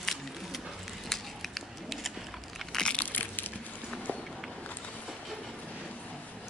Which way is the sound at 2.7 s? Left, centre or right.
Left.